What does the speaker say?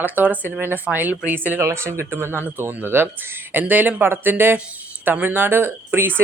നാളത്തോടെ സിനിമേന്റെ final presale collection കിട്ടുമെന്നാണ് തോന്നുന്നത്. എന്തായാലും പടത്തിന്റെ തമിഴ്നാട് പ്രീസെയിൽ.